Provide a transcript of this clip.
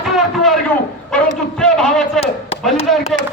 वरती वार घेऊ, परंतु त्या भावाचं बलिदान किंवा.